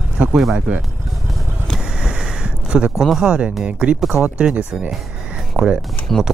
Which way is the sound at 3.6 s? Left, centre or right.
Centre.